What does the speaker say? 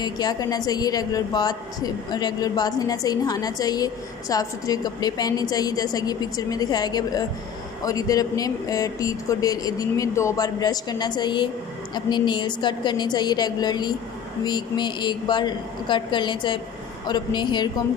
क्या करना चाहिए? रेगुलर बाथ लेना चाहिए, नहाना चाहिए, साफ़ सुथरे कपड़े पहनने चाहिए, जैसा कि पिक्चर में दिखाया गया। और इधर अपने टीथ को दिन में 2 बार ब्रश करना चाहिए, अपने नेल्स कट करने चाहिए रेगुलरली, वीक में एक बार कट कर लें चाहे, और अपने हेयर को।